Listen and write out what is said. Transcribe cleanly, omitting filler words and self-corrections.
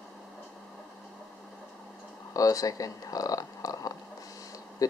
Hold a second, hold on, hold on. Good.